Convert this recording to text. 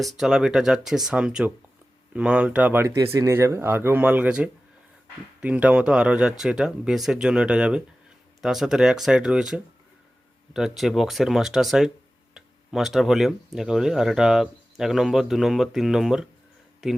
চালাবে। এটা যাচ্ছে সামচোক, মালটা বাড়িতে এসে নিয়ে যাবে। আগেও মাল গেছে তিনটা মতো, আরও যাচ্ছে। এটা বেসের জন্য এটা যাবে। তার সাথে র্যাক সাইড রয়েছে। এটা হচ্ছে বক্সের master side, master volume যাকে বলি। আর এটা 1 নম্বর, 2 নম্বর, 3 নম্বর, তিন।